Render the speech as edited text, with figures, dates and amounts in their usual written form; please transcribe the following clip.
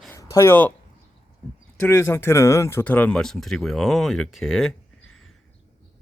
타이어 트레드 상태는 좋다라는 말씀 드리고요. 이렇게.